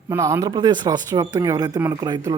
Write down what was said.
మన ఆంధ్రప్రదేశ్ రాష్ట్ర వ్యాప్తంగా ఎవరైతే మనకు రైతులు